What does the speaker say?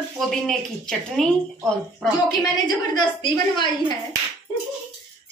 पुदीने की चटनी और जो कि मैंने जबरदस्ती बनवाई है।